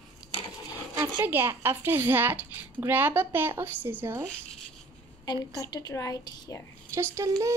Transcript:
After that, grab a pair of scissors and cut it right here. Just a little.